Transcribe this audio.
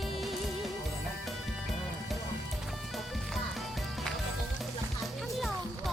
ทั้งลอง